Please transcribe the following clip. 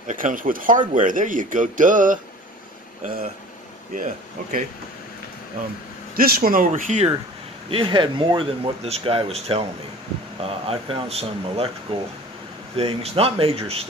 That comes with hardware. There you go. Duh. Yeah, okay. This one over here, it had more than what this guy was telling me. I found some electrical things, not major stuff.